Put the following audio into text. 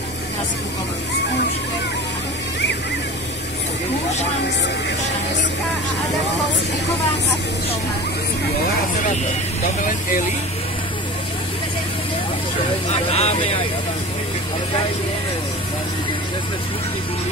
Na zvukovej skúške. Skúšam, skúšam, skúšam. Zvuková skúška. Dáme len Eli? A dáme aj. Ale daj.